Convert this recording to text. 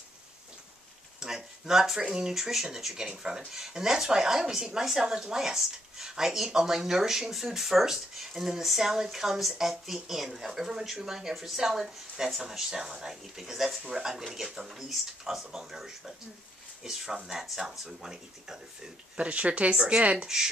Right? Not for any nutrition that you're getting from it. And that's why I always eat my salad last. I eat all my nourishing food first, and then the salad comes at the end. However much room I have for salad, that's how much salad I eat, because that's where I'm going to get the least possible nourishment, is from that salad. So we want to eat the other food. But it sure tastes first. Good.